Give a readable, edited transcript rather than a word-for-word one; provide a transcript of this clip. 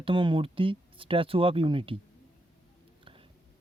মূর্তি statue of unity.